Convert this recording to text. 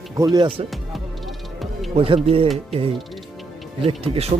গলি আছে, ওইখান দিয়ে এই লেকটিকে।